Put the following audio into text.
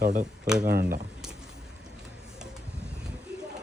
അവിടെ പോയി കാണണ്ട.